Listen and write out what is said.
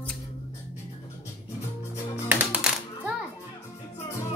Tada.